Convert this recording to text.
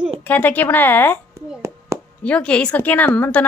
कहता के बनाया है यो? के इसका के नाम? मन तो।